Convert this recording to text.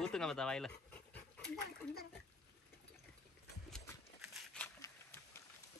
ஊத்துங்க பார்த்தா வாயில.